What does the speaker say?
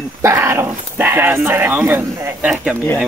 Pero usted se defiende. Es que a mí me